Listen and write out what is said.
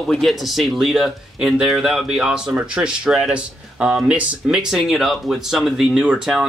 We get to see Lita in there. That would be awesome. Or Trish Stratus. Mixing it up with some of the newer talent.